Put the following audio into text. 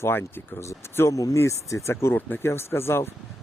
Фантик. В цьому місці, це курортник, я сказав.